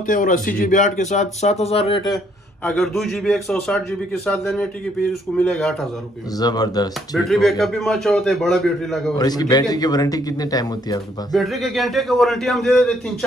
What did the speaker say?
होते हैं और 80 GB 8 के साथ 7,000 रेट है। अगर 2 GB 160 GB के साथ लेने, ठीक है, फिर इसको मिलेगा 8,000 रुपये। जबरदस्त। बैटरी बैकअप भी अच्छा होता है, बड़ा बैटरी लगा हुआ है। और इसकी बैटरी की वारंटी कितने टाइम होती है आपके पास? बैटरी के घंटे का वारंटी हम दे देते हैं। 3।